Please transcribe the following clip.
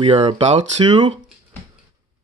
We are about to.